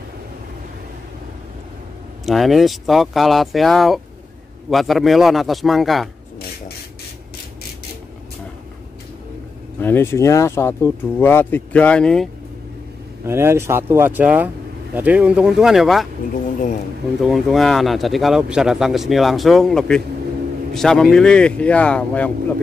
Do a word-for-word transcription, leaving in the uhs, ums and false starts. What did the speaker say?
Nah, ini stok Kalatea watermelon atau semangka. Semangka. Nah, ini isinya satu, dua, tiga ini. Nah, ini satu aja. Jadi untung-untungan ya Pak? Untung-untungan. Untung-untungan. Nah, jadi kalau bisa datang ke sini langsung lebih bisa memilih ya, yang lebih.